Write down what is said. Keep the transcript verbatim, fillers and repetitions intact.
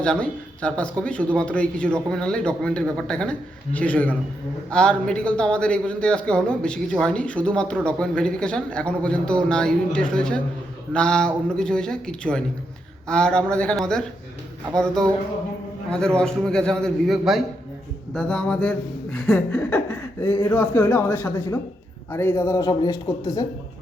জানোই, চার পাঁচ কপি। শুধুমাত্র এই কিছু ডকুমেন্ট আনলেই ডকুমেন্টের ব্যাপারটা এখানে শেষ হয়ে গেল। আর মেডিকেল তো আমাদের এই পর্যন্তই আজকে হলো, বেশি কিছু হয়নি, শুধুমাত্র ডকুমেন্ট ভেরিফিকেশান। এখনও পর্যন্ত না ইউরিন টেস্ট হয়েছে, না অন্য কিছু হয়েছে, কিচ্ছু হয়নি। আর আমরা যেখানে আমাদের আপাতত আমাদের ওয়াশরুমে গেছে আমাদের বিবেক ভাই, দাদা আমাদের এরও আজকে হলো, আমাদের সাথে ছিল। আর এই দাদারা সব রেস্ট করতেছে।